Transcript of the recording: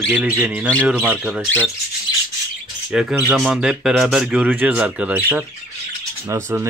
Geleceğine inanıyorum arkadaşlar. Yakın zamanda hep beraber göreceğiz arkadaşlar. Nasıl.